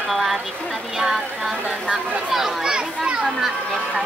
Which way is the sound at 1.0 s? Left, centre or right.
Centre.